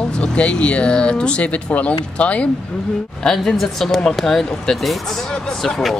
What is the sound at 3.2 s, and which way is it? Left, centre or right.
Speech, centre.